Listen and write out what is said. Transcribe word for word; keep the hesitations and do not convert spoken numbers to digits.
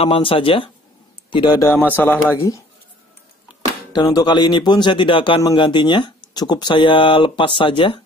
Aman saja, tidak ada masalah lagi. Dan untuk kali ini pun saya tidak akan menggantinya, cukup saya lepas saja.